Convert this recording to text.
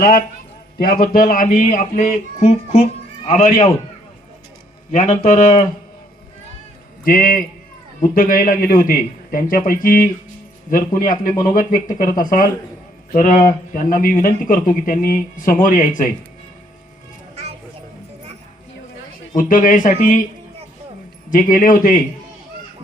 त्याबद्दल आम्ही आपले खूप खूप आभारी आहोत. यानंतर जे बुद्धगयेला गेले होते त्यांच्यापैकी जर कोणी आपले मनोगत व्यक्त करत असाल तर त्यांना मी विनंती करतो की त्यांनी समोर यायचं आहे. बुद्धगयेसाठी जे गेले होते.